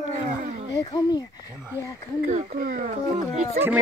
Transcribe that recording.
Hey, come here. Yeah, come here. Good girl. Come here.